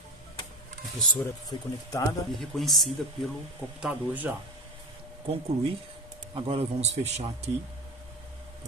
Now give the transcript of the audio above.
A impressora foi conectada e reconhecida pelo computador já. Concluir. Agora vamos fechar aqui.